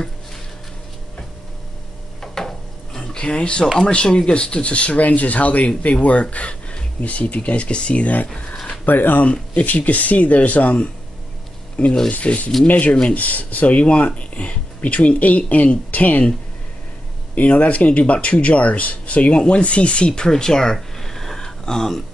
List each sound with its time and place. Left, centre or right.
2.3 s a sound: centre
3.0 s a sound: left
3.8 s speech: left
8.8 s speech: left
9.2 s speech: left
17.4 s speech: left
19.3 s speech: left
20.1 s speech: left
20.7 s a sound: centre